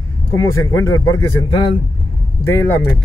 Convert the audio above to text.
Cómo se encuentra el Parque Central de la Metrópoli.